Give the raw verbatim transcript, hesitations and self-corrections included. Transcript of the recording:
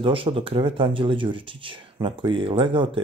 Došao do kreveta Anđele Đuričić, na koji je i legao te.